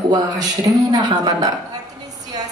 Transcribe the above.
وعشرين عاما.